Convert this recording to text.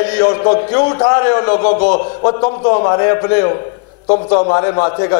औरतों क्यों उठा रहे हो लोगों को? वो तुम तो हमारे अपने हो, तुम तो हमारे माथे का।